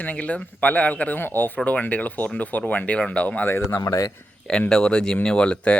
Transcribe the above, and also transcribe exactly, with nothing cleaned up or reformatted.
ആണെങ്കിലും പല ആൾക്കാർക്കും ഓഫ് റോഡ് വണ്ടികൾ, four into four വണ്ടികളുണ്ടാവും. അതായത് നമ്മുടെ എൻഡവർ, ജിംനി പോലത്തെ.